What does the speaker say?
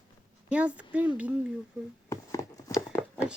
Yazdıklarımı bilmiyorum. Ay.